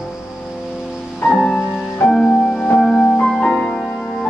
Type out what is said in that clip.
(no speech)